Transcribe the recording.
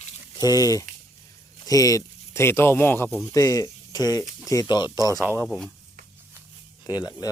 เทต่อหม้อครับผมเทต่อเสาครับผม เทหลักแล้ว